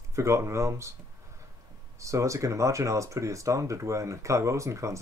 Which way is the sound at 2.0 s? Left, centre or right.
Right.